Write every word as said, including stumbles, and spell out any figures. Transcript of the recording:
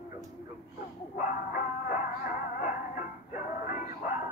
(no speech)